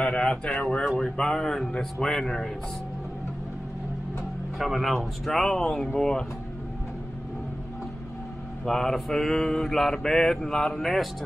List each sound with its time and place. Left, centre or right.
0.0 s speech: centre
0.6 s mantra: centre
4.6 s speech: centre
5.9 s mantra: centre
8.6 s mantra: centre